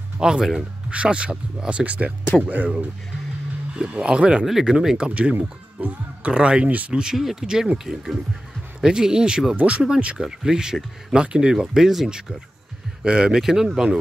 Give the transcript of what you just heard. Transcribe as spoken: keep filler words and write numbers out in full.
Աղվերան, շատ-շատ, ասենք ստեղ, Աղվերան էլի գնում էին կամ Ջերմուկ, կրայնի случай, եթե Ջերմուկ էին գնում։ Էդի ինչ, ոչ մի բան չկար, հլը հիշեք, նախկինների վաղ բենզին չկար։ Մեքենան բանը։